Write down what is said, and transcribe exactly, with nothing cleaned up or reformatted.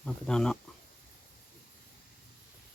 ເนาะพี่น้องเนาะ.